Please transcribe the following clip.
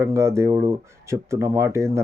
దేవుడు చెప్తున్న మాట ఏంటంటే.